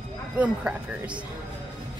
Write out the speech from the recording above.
Boom crackers.